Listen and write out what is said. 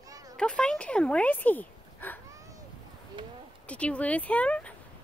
Go find him. Where is he? Did you lose him?